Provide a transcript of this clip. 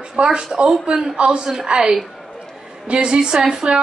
Barst open als een ei. Je ziet zijn vrouw.